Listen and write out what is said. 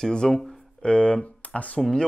Precisam assumir.